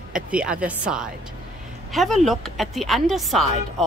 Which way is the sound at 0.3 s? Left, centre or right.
Centre.